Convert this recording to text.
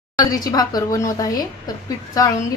बाजरीची भाकर बनवत आहे, तर पीठ चाळून.